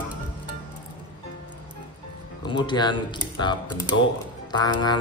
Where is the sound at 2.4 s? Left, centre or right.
Centre.